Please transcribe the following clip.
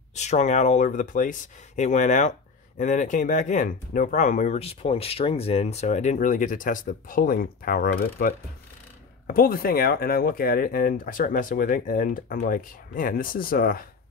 strung out all over the place. It went out, and then it came back in. No problem. We were just pulling strings in, so I didn't really get to test the pulling power of it, but I pulled the thing out, and I look at it, and I start messing with it, and I'm like, man, this is